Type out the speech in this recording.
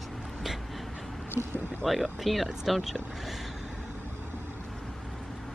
Like peanuts, don't you?